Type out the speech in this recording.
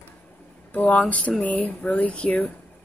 Belongs to Me, really cute.